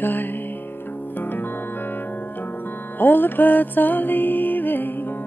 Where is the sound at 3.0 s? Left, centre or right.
Left.